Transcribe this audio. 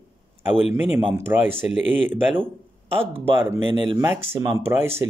أو ال minimum price اللي A يقبله أكبر من ال maximum price.